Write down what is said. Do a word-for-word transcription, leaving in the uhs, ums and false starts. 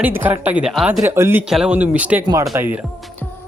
ಮಾಡಿದ್ದು ಕರೆಕ್ಟಾಗಿದೆ, ಆದರೆ ಅಲ್ಲಿ ಕೆಲವೊಂದು ಮಿಸ್ಟೇಕ್ ಮಾಡ್ತಾ ಇದ್ದೀರಾ.